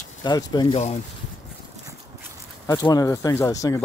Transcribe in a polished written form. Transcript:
That's been gone. That's one of the things I was thinking about.